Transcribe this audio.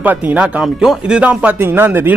பார்த்தீங்கன்னா காமிக்கும். இதுதான் பார்த்தீங்கன்னா அந்த ரீல்.